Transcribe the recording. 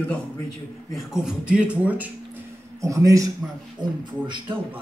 Dag een beetje mee geconfronteerd wordt. Ongeneeslijk, maar onvoorstelbaar.